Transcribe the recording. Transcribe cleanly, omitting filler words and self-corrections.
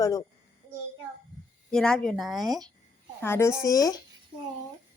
ลูก ยีราฟอยู่ไหน หาดูซิ